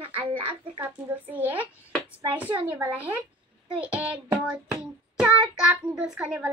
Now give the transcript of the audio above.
अलग से cup noodles है, ये स्पाइसी होने वाला है। तो 1 2 3 4 कप नूडल्स खाने वाला।